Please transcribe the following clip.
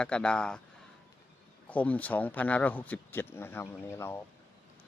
กฎาคม 2567 นะครับ วันนี้เรา